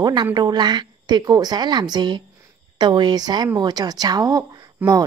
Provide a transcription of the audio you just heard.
5 đô la thì cụ sẽ làm gì? Tôi sẽ mua cho cháu một.